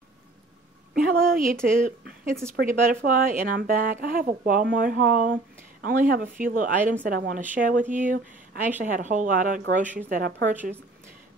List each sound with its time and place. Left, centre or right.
0.9 s a sound: right
1.3 s speech: right
10.5 s speech: centre